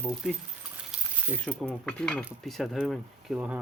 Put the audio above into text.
Болти. Якщо кому потрібно, по 50 гривень кілограм.